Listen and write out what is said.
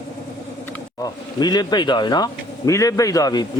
ဟောမီးလေးပိတ်သွားပြီနော်မီးလေးပိတ်သွားပြီ။